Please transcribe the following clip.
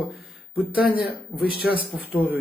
Питання весь час повторюється.